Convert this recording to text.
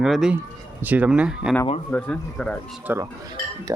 કરી દઈ, પછી તમને એના પણ દર્શન કરાવીશ. ચલો.